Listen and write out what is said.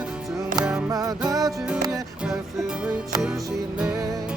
순간마다 주의 말씀을 주시네.